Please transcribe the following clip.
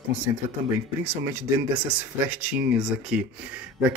Concentra também, principalmente dentro dessas frestinhas aqui.